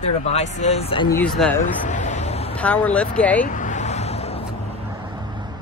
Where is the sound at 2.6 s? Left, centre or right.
Centre.